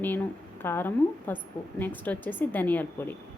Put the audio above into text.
నేను కారము, పసుపు, నెక్స్ట్ వచ్చేసి ధనియాల పొడి.